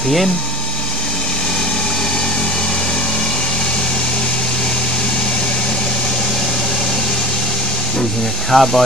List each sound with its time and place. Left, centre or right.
8.5 s speech: centre